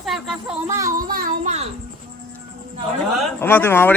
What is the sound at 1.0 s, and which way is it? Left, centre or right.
Child singing, right.